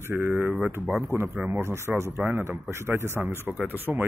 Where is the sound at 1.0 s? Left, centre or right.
Right.